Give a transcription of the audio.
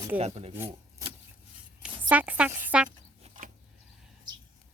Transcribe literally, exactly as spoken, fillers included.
กัดไปเลยงู ซักซักซัก.